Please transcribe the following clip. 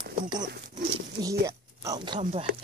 I'm gonna here. I'll come back.